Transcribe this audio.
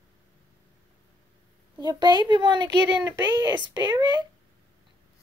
Your baby want to get in the bed, Spirit.